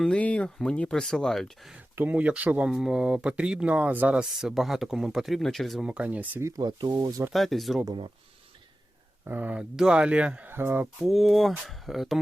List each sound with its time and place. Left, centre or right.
0.2 s speech: centre
2.0 s speech: centre
4.4 s speech: centre
5.8 s speech: centre
6.6 s speech: right
7.3 s speech: centre
9.2 s speech: right
10.5 s speech: right
11.0 s speech: centre